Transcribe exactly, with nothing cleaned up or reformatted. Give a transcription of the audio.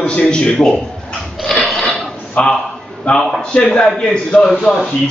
先学过。好，然后现在电池都能做到体。